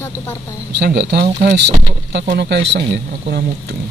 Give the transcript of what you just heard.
Satu partai. Saya nggak tahu Kaesang, kok takono Kaesang ya, aku ora mudeng.